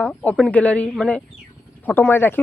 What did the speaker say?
Open gallery, মানে photo মাৰি ৰাখিও।